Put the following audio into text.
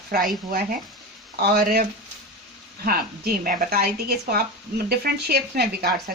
Fry हुआ है। और हाँ जी, मैं बता रही थी कि इसको आप डिफरेंट शेप्स में भी काट सकते।